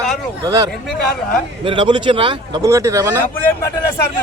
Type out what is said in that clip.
Brother, మీరు డబ్బులు ఇచ్చిండ్రా? డబ్బులు కట్టిర్రా ఏమన్నా? డబ్బులు ఏం కట్టలేదు సార్.